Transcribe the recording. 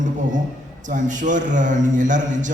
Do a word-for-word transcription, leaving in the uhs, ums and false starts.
போகும். So I'm sure நீங்கள் எல்லாரும் என்ஜாய்.